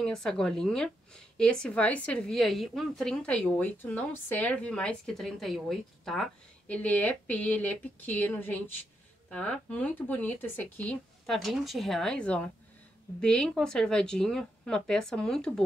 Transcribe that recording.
Essa golinha. Esse vai servir aí um 38, não serve mais que 38, tá? Ele é P, ele é pequeno, gente, tá? Muito bonito esse aqui, tá R$ 20, ó. Bem conservadinho, uma peça muito boa.